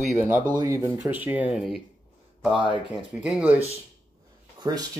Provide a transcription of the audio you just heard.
I believe in Christianity. I can't speak English.